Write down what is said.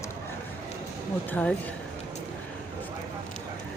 Otel.